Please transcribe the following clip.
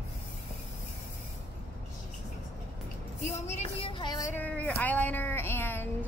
Do you want me to do your highlighter, your eyeliner, and